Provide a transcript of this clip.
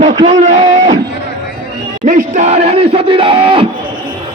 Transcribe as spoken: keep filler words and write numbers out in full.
Mister Anisotira.